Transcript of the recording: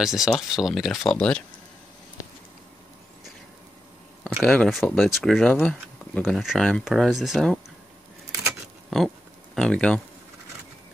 This off, so let me get a flat blade. Okay, I've got a flat blade screwdriver. We're going to try and prise this out. Oh, there we go.